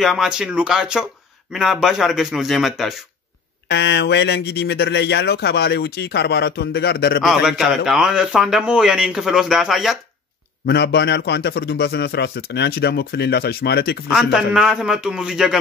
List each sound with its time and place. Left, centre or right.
0.0 s a man's voice: centre
3.6 s speech: left
7.2 s a man's voice: centre
10.7 s speech: left
14.0 s a man's voice: centre